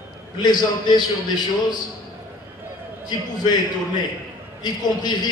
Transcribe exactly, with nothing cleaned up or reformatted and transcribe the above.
Plaisanter sur des choses qui pouvaient étonner, y compris.